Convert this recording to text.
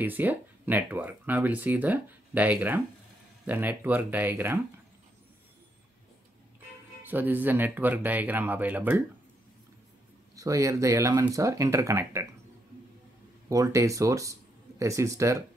Is a network. Now we'll see the diagram, the network diagram. So this is a network diagram available. So here the elements are interconnected. Voltage source, resistor,